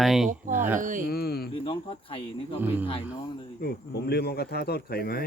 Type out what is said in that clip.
พ่อ นะฮะ เลย หรือน้องทอดไข่นี่ก็ไปถ่ายน้องเลย ผมลืมเอากระทะทอดไข่มา